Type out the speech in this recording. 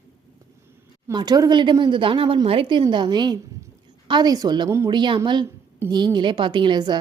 மற்றவர்களிடமிருந்து தான் அவன் மறைத்திருந்தானே. அதை சொல்லவும் முடியாமல், நீங்களே பார்த்தீங்களே சார்.